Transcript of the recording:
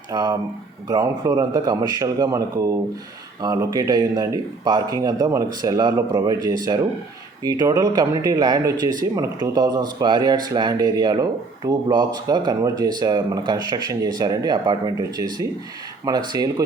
Ground floor అంతా కమర్షియల్గా మనకు లొకేట్ అయ్యి ఉందండి. పార్కింగ్ అంతా మనకు సెల్లార్లో ప్రొవైడ్ చేశారు. ఈ total community land వచ్చేసి మనకు 2000 square yards land ఏరియాలో టూ బ్లాక్స్గా కన్వర్ట్ చేశారు, మన కన్స్ట్రక్షన్ చేశారండి. అపార్ట్మెంట్ వచ్చేసి మనకు సేల్కి.